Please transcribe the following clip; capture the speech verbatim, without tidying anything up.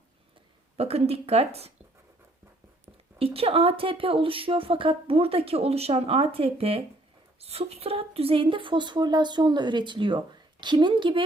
Bakın dikkat. iki A T P oluşuyor fakat buradaki oluşan A T P substrat düzeyinde fosforilasyonla üretiliyor. Kimin gibi?